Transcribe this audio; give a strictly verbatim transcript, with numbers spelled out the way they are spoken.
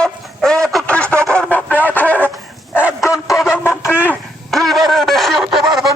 এই একত্রিশ দফার মধ্যে আছে, একজন প্রধানমন্ত্রী দুইবারের বেশি হতে পারবেন।